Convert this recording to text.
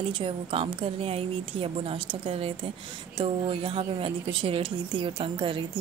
अली जो है वो काम करने आई हुई थी, अब्बू नाश्ता कर रहे थे, तो यहाँ पे मैं अली को छेड़ रही थी और तंग कर रही थी।